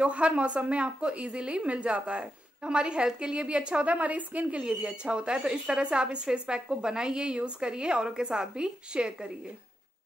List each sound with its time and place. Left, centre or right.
0.0 s a woman's voice: right